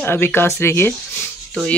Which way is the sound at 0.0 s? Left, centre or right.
Left.